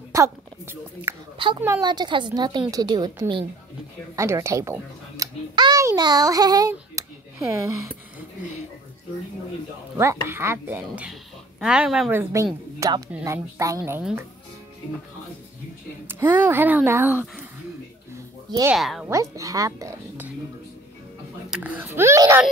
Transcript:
Pokemon Logic has nothing to do with me under a table. I know. What happened? I remember being dropped and then banging. Oh, I don't know. Yeah, what happened? Me don't.